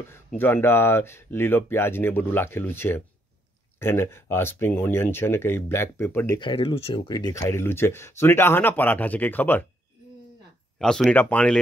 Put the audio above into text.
જો અંડા લીલો પ્યાજ ને બધું લાખેલું છે એને સ્પ્રિંગ ઓનિયન છે ને કંઈ બ્લેક પેપર દેખાઈ રહેલું છે, એવું કંઈ દેખાઈ રહેલું છે. સુનીતા, હાના પરાઠા છે, કંઈ ખબર? આ સુનીતા પાણી લઈને.